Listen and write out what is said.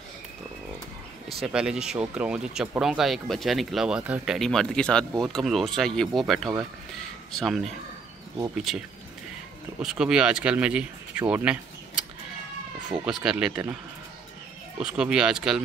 तो इससे पहले जी शौक करवाऊँ जी, चपड़ों का एक बच्चा निकला हुआ था टैडी मर्द के साथ, बहुत कमज़ोर सा, ये वो बैठा हुआ है सामने, वो पीछे, तो उसको भी आजकल में जी छोड़ना है, फोकस कर लेते ना, उसको भी आजकल।